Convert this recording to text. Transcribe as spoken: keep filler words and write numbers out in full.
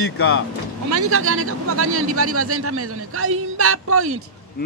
Omanyi kagane kakubaganya endibaliba z'entama ezo ne kayimba point.